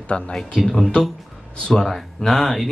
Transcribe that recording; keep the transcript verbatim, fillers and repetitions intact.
Kita naikin untuk suara. Nah, ini.